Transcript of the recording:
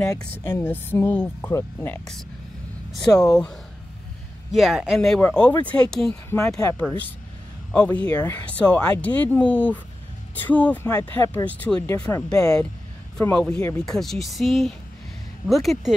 Necks and the smooth crooknecks. So yeah, and they were overtaking my peppers over here. So I did move two of my peppers to a different bed from over here because you see, look at this.